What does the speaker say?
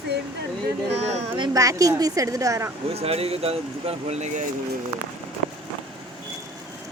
அவன் packing piece எடுத்துட்டு வரான். वही साड़ी की दुकान खोलने गया।